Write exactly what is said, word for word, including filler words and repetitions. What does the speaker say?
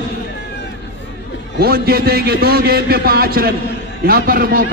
कौन जीतेंगे? दो गेंद पे पांच रन। यहाँ पर मौका।